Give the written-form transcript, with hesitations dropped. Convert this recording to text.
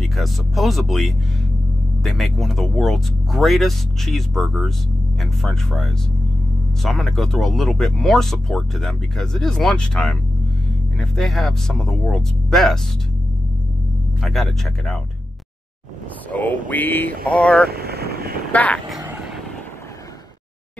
Because supposedly they make one of the world's greatest cheeseburgers and French fries. So I'm going to go through a little bit more support to them because it is lunchtime. And if they have some of the world's best, I got to check it out. So we are back.